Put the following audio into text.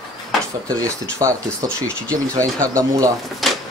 44 139 Reinharda Mula.